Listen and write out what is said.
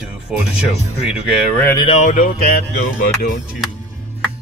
Two for the show, three to get ready, now no can't go, but don't you.